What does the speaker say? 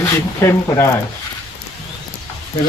ดินเค็มก็ได้